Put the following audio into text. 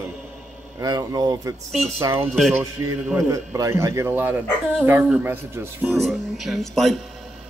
And I don't know if it's the sounds associated with it, but I get a lot of darker messages through it. Bye.